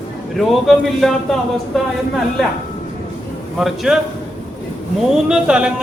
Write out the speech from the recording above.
രോഗമില്ലാത്ത അവസ്ഥ എന്നല്ല, മറിച്ച് മൂന്ന് തലങ്ങൾ.